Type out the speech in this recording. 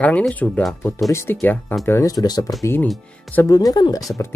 Sekarang ini sudah futuristik ya, tampilannya sudah seperti ini. Sebelumnya kan nggak seperti